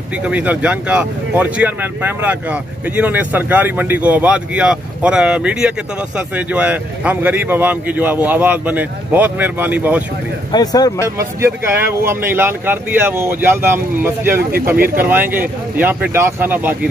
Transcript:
Deputy commissioner जंग का और चेयरमैन पेमरा का कि जिन्होंने सरकारी मंडी को आबाद किया और मीडिया के तवस्सुत से जो है हम गरीब आवाम की जो है वो आवाज़ बने। बहुत मेहरबानी, बहुत शुक्रिया। सर मस्जिद का है वो हमने ऐलान कर दिया है, वो जल्द हम मस्जिद की तमीर करवाएंगे। यहाँ पे डाक खाना बाकी।